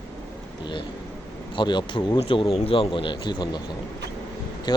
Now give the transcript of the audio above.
이제 바로 옆으로 오른쪽으로 옮겨간 거네요. 길 건너서. 제가.